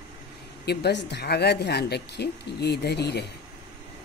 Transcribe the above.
ये बस धागा ध्यान रखिए कि ये इधर ही रहे।